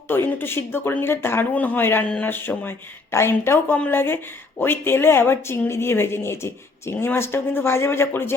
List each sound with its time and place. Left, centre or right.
0.1 s speech: left